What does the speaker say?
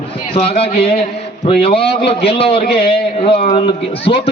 So ಹಾಗಾಗಿ ಯಾವಾಗಲೂ ಗೆಲ್ಲೋರಿಗೆ ಸೋತು.